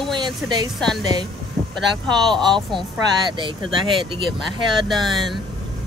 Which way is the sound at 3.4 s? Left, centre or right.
Centre.